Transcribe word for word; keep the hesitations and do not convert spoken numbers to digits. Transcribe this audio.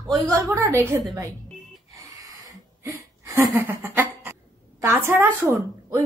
ওই গল্পটা রেখে দে ভাই। তাছাড়া শোন, ওই।